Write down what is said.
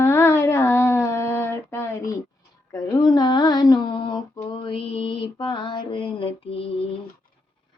તારી કરુણાનો કોઈ પાર નથી.